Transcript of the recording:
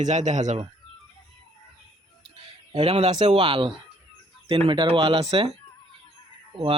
যায় দেখা যাব। এটার মধ্যে আছে ওয়াল, 3 মিটার ওয়াল আছে। ওয়াল।